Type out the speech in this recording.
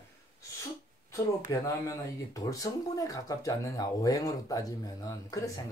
숯으로 변하면은 이게 돌성분에 가깝지 않느냐, 오행으로 따지면은 그런 생각.